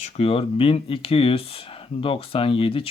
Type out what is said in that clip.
Çıkıyor. 1297.